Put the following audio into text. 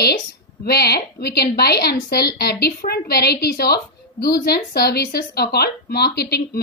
Place where we can buy and sell different varieties of goods and services are called marketing.